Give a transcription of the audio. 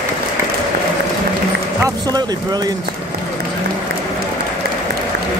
Absolutely brilliant.